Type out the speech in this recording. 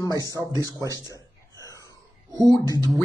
Myself this question. Who did we